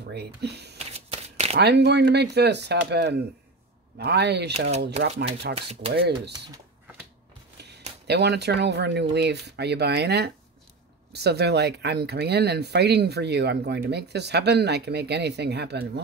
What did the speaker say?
Great. I'm going to make this happen. I shall drop my toxic ways. They want to turn over a new leaf. Are you buying it? So they're like, I'm coming in and fighting for you. I'm going to make this happen. I can make anything happen.